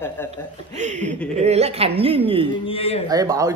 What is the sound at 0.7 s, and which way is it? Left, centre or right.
Speech, right.